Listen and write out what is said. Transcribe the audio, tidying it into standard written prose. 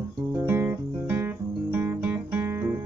(no speech)